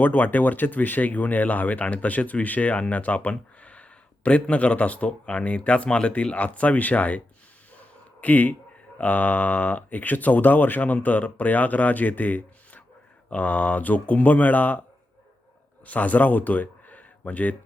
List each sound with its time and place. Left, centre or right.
0.0 s speech: left
7.8 s a sound: left
9.0 s speech: left
15.9 s speech: left